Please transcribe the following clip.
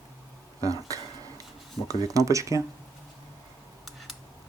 Так, бокові кнопочки.